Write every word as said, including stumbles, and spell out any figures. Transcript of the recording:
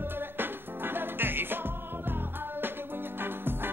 Dave?